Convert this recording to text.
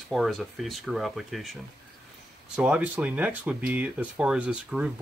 Far as a face screw application. So obviously next would be, as far as this groove.